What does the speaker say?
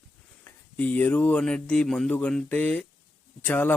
ఈ ఎరువు అనేది మందు కంటే చాలా.